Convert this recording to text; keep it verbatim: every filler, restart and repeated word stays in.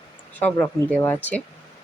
সব রকম দেওয়া আছে।